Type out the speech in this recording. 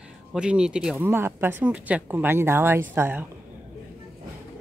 어린이들이 엄마 아빠 손 붙잡고 많이 나와 있어요.